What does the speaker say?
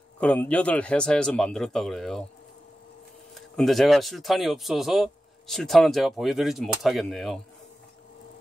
그런 8회사에서 만들었다 그래요. 근데 제가 실탄이 없어서 실탄은 제가 보여드리지 못하겠네요.